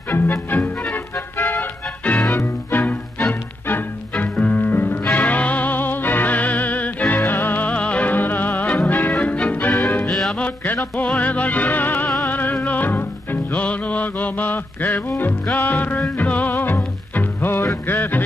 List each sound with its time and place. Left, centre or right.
0.1 s music: left
10.0 s music: centre
10.3 s music: centre